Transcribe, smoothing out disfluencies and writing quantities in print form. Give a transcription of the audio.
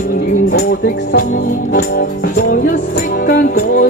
了我的心，在一息間改。